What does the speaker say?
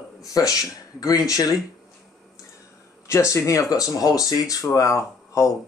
Fresh green chili. Just in here I've got some whole seeds for our whole